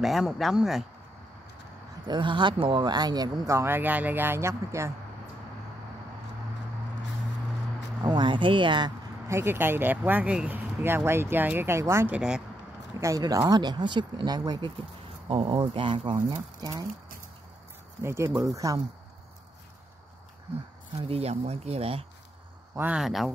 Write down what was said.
Bẻ một đống rồi. Hết mùa rồi ai nhà cũng còn ra gai nhóc hết trơn. Ở ngoài thấy cái cây đẹp quá, cái ra quay chơi cái cây quá trời đẹp. Cái cây nó đỏ đẹp hết sức. Này quay cái kia. Ồ ôi cà còn nhóc trái. Đây trái bự không. Thôi đi vòng qua kia bẻ. Wow, đậu.